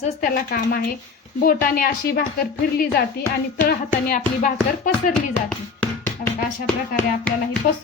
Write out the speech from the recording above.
त्याला काम आहे. बोटाने अशी भाकर फिरली जाते आणि तळ हाताने आपली भाकर पसरली जाते. बघा, अशा प्रकारे आपल्याला ही.